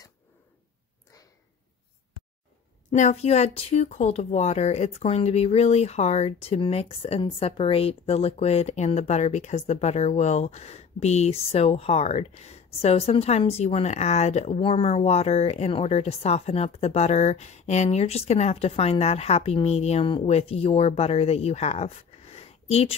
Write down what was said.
Now, if you add too cold of water, it's going to be really hard to mix and separate the liquid and the butter because the butter will be so hard. So sometimes you want to add warmer water in order to soften up the butter, and you're just going to have to find that happy medium with your butter that you have. Each